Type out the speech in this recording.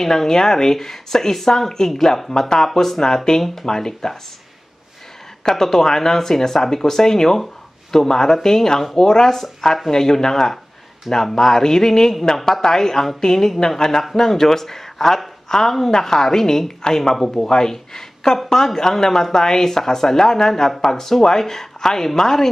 Nangyari sa isang iglap matapos nating maligtas. Katotohanan sinasabi ko sa inyo, dumarating ang oras at ngayon na nga, na maririnig ng patay ang tinig ng anak ng Diyos at ang nakarinig ay mabubuhay. Kapag ang namatay sa kasalanan at pagsuway ay marinig